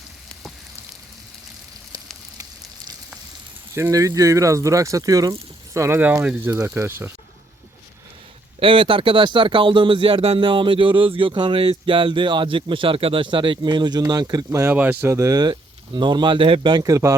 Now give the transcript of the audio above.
Şimdi videoyu biraz duraksatıyorum. Sonra devam edeceğiz arkadaşlar. Evet arkadaşlar, kaldığımız yerden devam ediyoruz. Gökhan Reis geldi. Acıkmış arkadaşlar, ekmeğin ucundan kırpmaya başladı. Normalde hep ben kırpardım.